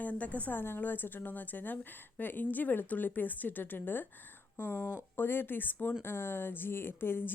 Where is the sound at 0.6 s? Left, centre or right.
Left.